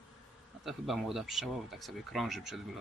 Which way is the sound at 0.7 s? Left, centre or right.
Centre.